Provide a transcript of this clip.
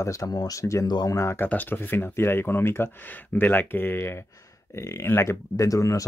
Estamos yendo a una catástrofe financiera y económica en la que dentro de unos